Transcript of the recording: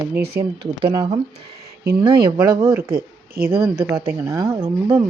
Magnesium, துத்தநாகம், இன்னும் எவ்வளவோ இருக்குது. இது வந்து பார்த்திங்கன்னா ரொம்ப.